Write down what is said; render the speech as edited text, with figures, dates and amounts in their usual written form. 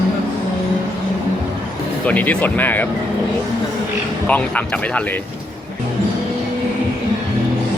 ตัวนี้ที่สดมากครับโอ้โห กล้องตามจับไม่ทันเลย